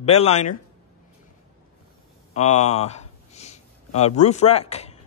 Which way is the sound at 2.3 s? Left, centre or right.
Centre.